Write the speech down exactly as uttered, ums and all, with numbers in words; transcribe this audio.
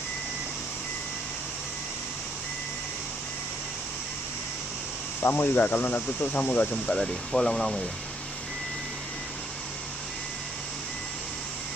Sama juga kalau nak tutup, sama juga macam buka tadi. Hold lama-lama je.